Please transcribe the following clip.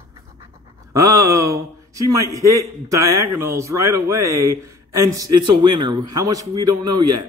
Uh-oh. She might hit diagonals right away, and it's a winner. How much we don't know yet.